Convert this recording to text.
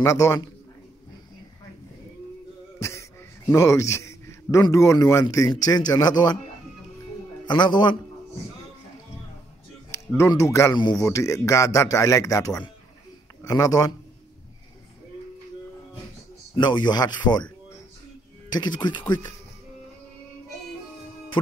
Another one. No, don't do only one thing. Change another one. Another one. Don't do girl move. God, that I like that one. Another one. No, your heart fall. Take it quick, quick.